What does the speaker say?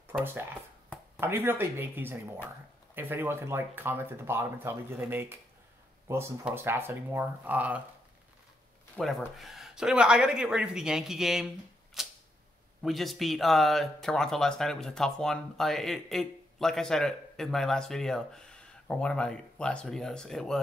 Prostaff. I don't even know if they make these anymore. If anyone could like comment at the bottom and tell me, do they make Wilson Prostaffs anymore? Whatever. So anyway, I got to get ready for the Yankee game. We just beat Toronto last night. It was a tough one. Like I said in my last video, or one of my last videos, it